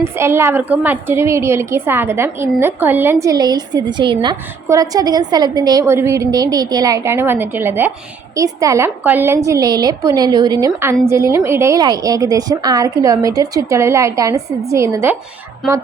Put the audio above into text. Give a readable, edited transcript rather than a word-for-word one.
എല്ലാവർക്കും മറ്റൊരു വീഡിയോയിലേക്ക് സ്വാഗതം. ഇന്ന് കൊല്ലം ജില്ലയിൽ സ്ഥിതി ചെയ്യുന്ന കുറച്ചധികം സ്ഥലത്തിന്റെയും ഒരു വീടിന്റെയും ഡീറ്റെയിൽ ആയിട്ടാണ് വന്നിട്ടുള്ളത്. ഈ സ്ഥലം കൊല്ലം ജില്ലയിലെ പുനലൂരിനും അഞ്ചലിനും ഇടയിലായി ഏകദേശം 6 കിലോമീറ്റർ ചുറ്റളവിലായിട്ടാണ് സ്ഥിതി ചെയ്യുന്നത്.